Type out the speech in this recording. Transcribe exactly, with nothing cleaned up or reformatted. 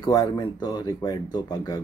Requirement to, required to pag.